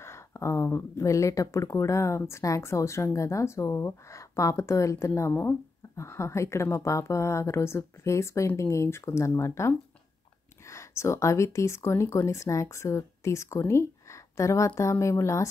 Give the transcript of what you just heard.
వెళ్ళేటప్పుడు కూడా స్నాక్స్ అవసరం కదా, సో పాపతో వెళ్తున్నాము. ఇక్కడ మా పాప ఆ రోజు ఫేస్ పెయింటింగ్ వేయించుకుందనమాట. సో అవి తీసుకొని కొన్ని స్నాక్స్ తీసుకొని తర్వాత మేము లాస్ట్.